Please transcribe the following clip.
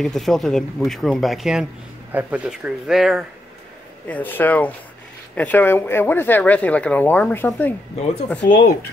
Get the filter, then we screw them back in. I put the screws there, and what is that red thing? Like an alarm or something? No, it's a float.